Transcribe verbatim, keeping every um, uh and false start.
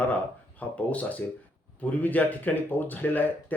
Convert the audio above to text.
हा पाऊस असेल. पूर्वी ज्या ठिकाणी पाऊस झालेला आहे त्या.